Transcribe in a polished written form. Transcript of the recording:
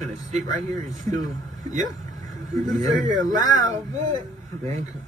Gonna sit right here and still. Yeah. You sit here loud, but.